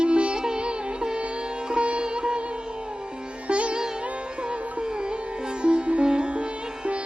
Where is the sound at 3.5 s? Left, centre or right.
Right.